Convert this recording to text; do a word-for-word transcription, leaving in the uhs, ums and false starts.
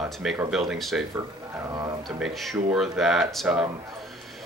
Uh, to make our buildings safer, um, to make sure that um,